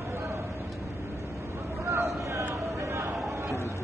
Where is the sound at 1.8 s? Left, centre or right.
Right.